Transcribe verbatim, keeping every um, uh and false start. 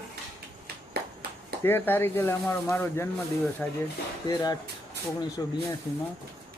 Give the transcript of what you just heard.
તેર તારીખે એટલે અમારો મારો જન્મદિવસ આજે, તેર આઠ ઓગણીસો બ્યાસીમાં.